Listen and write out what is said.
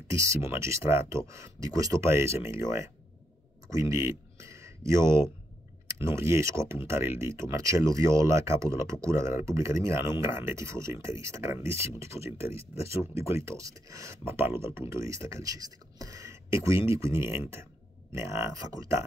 Altissimo magistrato di questo paese, meglio è. Quindi io non riesco a puntare il dito. Marcello Viola, capo della Procura della Repubblica di Milano, è un grande tifoso interista, grandissimo tifoso interista, adesso uno di quelli tosti, ma parlo dal punto di vista calcistico. E quindi niente, ne ha facoltà.